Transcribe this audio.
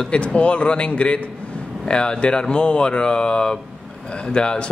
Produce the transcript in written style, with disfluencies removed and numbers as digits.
It's all running great. There are more.